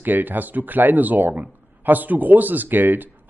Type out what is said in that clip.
Geld, hast du kleine Sorgen. Hast du großes Geld,